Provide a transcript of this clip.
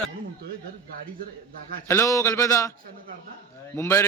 म्हणून म्हणतोय, जर गाडी जर जागा हॅलो कल्पदा, मुंबई.